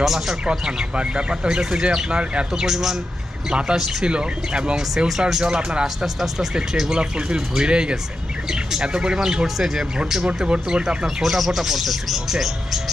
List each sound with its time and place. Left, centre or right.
0.0 s speech: centre